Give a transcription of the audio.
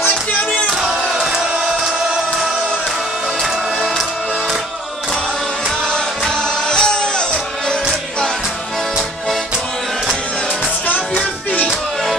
I can't hear. Stomp your feet.